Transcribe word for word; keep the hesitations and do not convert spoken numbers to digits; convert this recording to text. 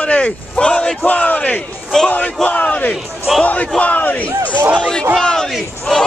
Full equality! Full equality! Full equality! Full equality!